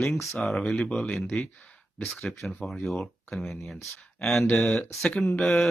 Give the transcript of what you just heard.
Links are available in the description for your convenience. And second